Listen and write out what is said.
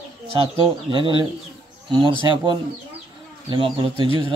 Satu, jadi umur saya pun 57 sudah.